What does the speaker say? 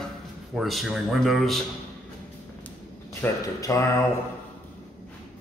Floor to ceiling windows, attractive tile.